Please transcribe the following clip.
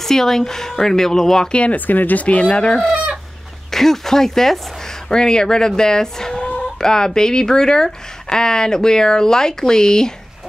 Ceiling. We're going to be able to walk in. It's going to just be another coop like this. We're going to get rid of this baby brooder, and we're likely